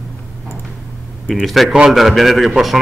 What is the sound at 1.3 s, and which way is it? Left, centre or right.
A man's voice, centre.